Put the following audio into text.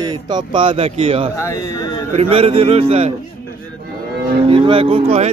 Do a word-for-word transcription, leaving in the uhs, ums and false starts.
Topada aqui, ó. Aí, primeiro de luxo, né? E não é concorrente.